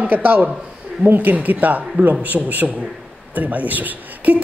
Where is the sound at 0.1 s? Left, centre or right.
Right.